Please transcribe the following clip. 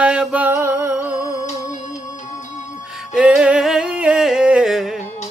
Above. Yeah.